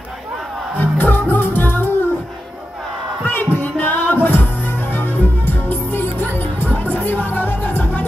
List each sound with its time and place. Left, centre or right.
0.7 s music: left
3.3 s music: left